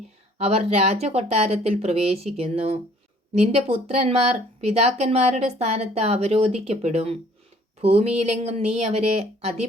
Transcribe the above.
അവർ രാജകൊട്ടാരത്തിൽ പ്രവേശിക്കുന്നു. നിന്റെ പുത്രന്മാർ പിതാക്കന്മാരുടെ സ്ഥാനത്ത് അവരോധിക്കപ്പെടും. ഭൂമിയിലെങ്ങും നീ അവരെ.